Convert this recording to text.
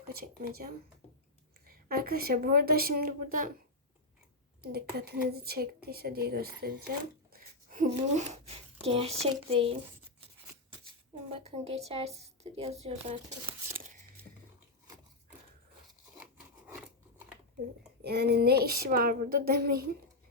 Çekmeyeceğim. Arkadaşlar bu arada şimdi burada dikkatinizi çektiyse diye göstereceğim. Bu gerçek değil. Bakın geçersizdir yazıyor zaten. Yani ne işi var burada demeyin.